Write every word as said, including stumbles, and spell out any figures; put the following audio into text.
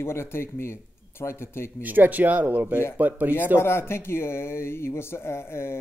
He would have take me, tried to take me. Stretch you out a little bit, yeah. yeah, but but he still. But I think he, uh, he was uh, uh,